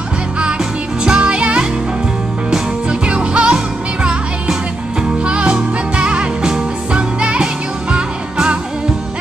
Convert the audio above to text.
I keep trying till you hold me right, hoping that someday you might find.